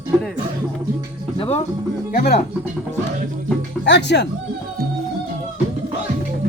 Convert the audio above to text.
নেব। Camera action.